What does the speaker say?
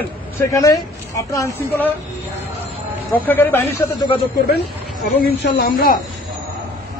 সেখানে আপনার আইনশৃঙ্খলা রক্ষাকারী বাহিনীর সাথে যোগাযোগ করবেন এবং ইনশাল্লাহ আমরা।